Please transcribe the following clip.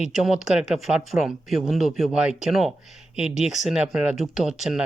এই চমৎকার একটা প্ল্যাটফর্ম, প্রিয় বন্ধু, প্রিয় ভাই, কেন এই ডিএক্সএনে আপনারা যুক্ত হচ্ছেন না?